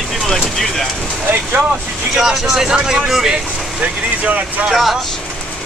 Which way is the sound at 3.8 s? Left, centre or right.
Right.